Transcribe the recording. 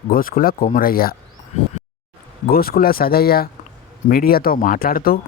గోస్కుల కొమురయ్య. గోస్కుల సదయ్య మీడియాతో మాట్లాడుతూ.